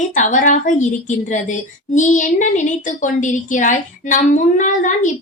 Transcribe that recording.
தவறாக இருக்கின்றது. நீ என்ன நினைத்து கொண்டிருக்கிறாய்? நம் முன்னால் தான்.